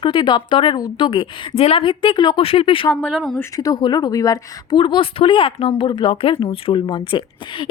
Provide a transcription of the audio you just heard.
দপ্তরের উদ্যোগে জেলাভিত্তিক লোকশিল্পী সম্মেলন অনুষ্ঠিত হল রবিবার পূর্বস্থলী ১ নম্বর ব্লকের নজরুল মঞ্চে।